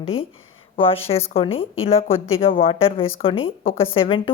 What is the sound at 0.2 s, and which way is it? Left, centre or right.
Speech, left.